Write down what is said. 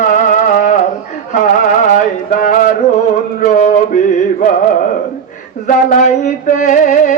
হায় দারুণ রবিবার জ্বালাইতে।